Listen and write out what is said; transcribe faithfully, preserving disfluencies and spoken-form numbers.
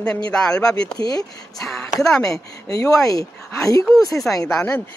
됩니다. 알바뷰티. 자, 그 다음에 요 아이. 아이고 세상에, 나는.